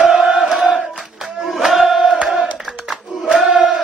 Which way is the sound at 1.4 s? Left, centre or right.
Centre.